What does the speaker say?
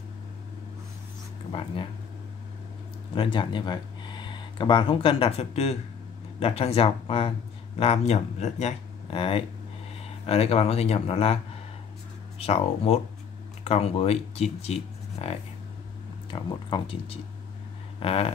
Các bạn nhé. Đơn giản như vậy. Các bạn không cần đặt phép trừ, đặt sang dọc mà làm nhẩm rất nhanh. Đấy. Ở đây các bạn có thể nhẩm nó là 61 cộng với 99. Đấy. 61 cộng 99. Đấy.